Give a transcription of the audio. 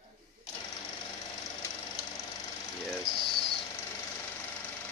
Yes.